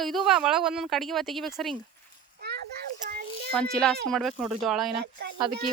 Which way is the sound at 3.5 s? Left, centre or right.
Centre.